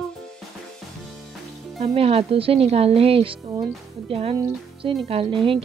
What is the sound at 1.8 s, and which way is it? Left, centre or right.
Speech, centre.